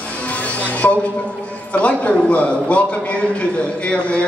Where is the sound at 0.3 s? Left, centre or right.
Left.